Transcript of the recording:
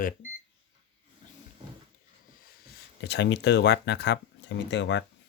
เดี๋ยวใช้มิเตอร์วัดนะครับ ใช้มิเตอร์วัด